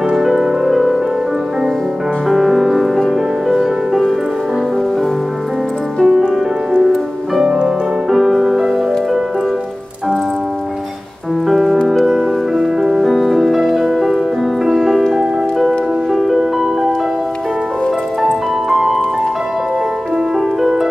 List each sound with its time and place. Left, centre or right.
0.1 s music: centre
2.2 s music: centre
6.0 s music: centre
7.6 s music: centre
11.4 s music: centre
18.2 s music: centre
20.3 s music: centre